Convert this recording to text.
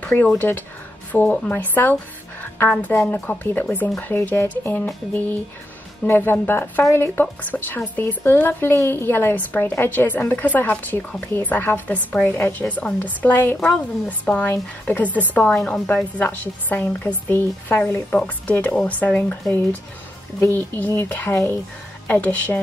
Pre-ordered for myself, and then the copy that was included in the November FairyLoot box, which has these lovely yellow sprayed edges, and because I have two copies, I have the sprayed edges on display rather than the spine, because the spine on both is actually the same, because the FairyLoot box did also include the UK edition.